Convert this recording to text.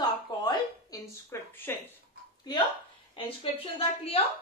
Are called inscriptions. Clear? Inscriptions are clear?